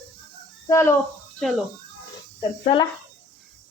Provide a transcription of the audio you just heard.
चलो चलो, तर चला.